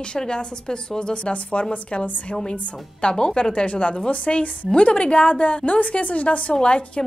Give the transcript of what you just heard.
Enxergar essas pessoas das formas que elas realmente são, tá bom? Espero ter ajudado vocês. Muito obrigada! Não esqueça de dar seu like, que é